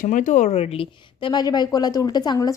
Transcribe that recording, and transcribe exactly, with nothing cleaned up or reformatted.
त्यामुळे तू ओरडली. तर माझ्या बायकोला तर उलटं चांगलंच.